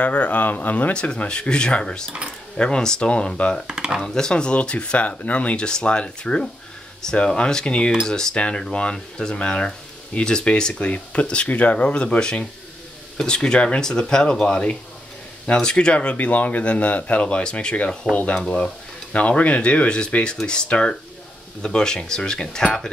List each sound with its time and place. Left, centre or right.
0.0 s speech: left
0.9 s speech: left
3.6 s speech: centre
4.0 s speech: centre
5.7 s speech: centre